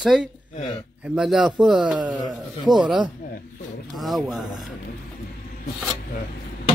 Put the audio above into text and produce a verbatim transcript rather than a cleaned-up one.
سي حما لا فورة. آه.